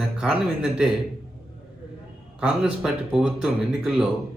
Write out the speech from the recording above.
దానికి కారణం ఏంటంటే కాంగ్రెస్ పార్టీ ప్రభుత్వం ఎన్నికల్లో